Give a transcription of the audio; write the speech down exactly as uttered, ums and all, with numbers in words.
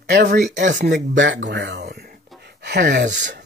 Every ethnic background has